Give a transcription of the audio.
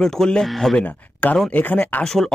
করলে হবে না, কারণ এখানে আসল।